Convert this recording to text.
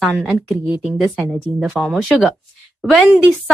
sun and creating this energy in the form of sugar. When the